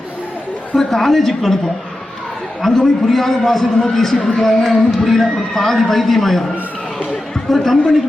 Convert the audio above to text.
அப்புறம் காலேஜுக்கு அனுப்புகிறோம். அங்கே போய் புரியாத பாஷை என்னமோ பேசிட்டு இருக்கிறாங்க, ஒன்றும் புரியல, ஒரு பாதி பைத்தியமாயிடும். அப்புறம் கம்பெனிக்கு.